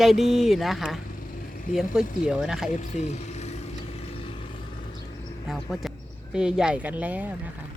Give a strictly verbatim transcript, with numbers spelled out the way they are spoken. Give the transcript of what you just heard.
ใจดีนะคะ เลี้ยงก๋วยเตี๋ยวนะคะ FC เราก็จะเปใหญ่กันแล้วนะคะ